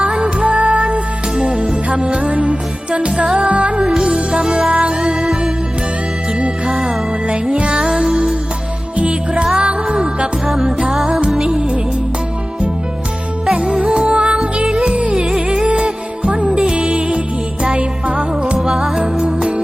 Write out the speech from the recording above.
นเพลิน มุ่งทำเงินจนเกินกำลัง กินข้าวและยัง อีกครั้งกับคำถามนี้ เป็นห่วงอีหลี คนดีที่ใจเฝ้าหวัง